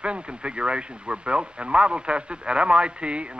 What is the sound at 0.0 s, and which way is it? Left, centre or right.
Speech, right.